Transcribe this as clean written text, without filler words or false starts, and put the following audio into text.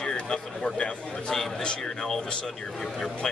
Year, nothing worked out for the team. This year, now all of a sudden you're playing.